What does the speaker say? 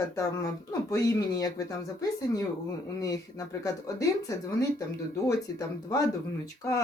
Там, ну, по імені, як ви там записані у них, наприклад, один — це дзвонить там до доці, там два — до внучка.